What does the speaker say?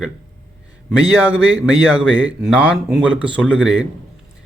மெய்யாகவே மெய்யாகவே நான் உங்களுக்கு சொல்லுகிறேன்.